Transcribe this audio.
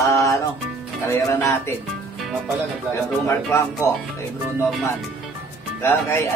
Ano, karera natin. Nga pala, naglalaro Kay Bro Mark Franco, kay Bro Norman. Kay